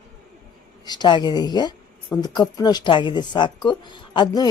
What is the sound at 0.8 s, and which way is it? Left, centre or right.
A woman's voice, centre.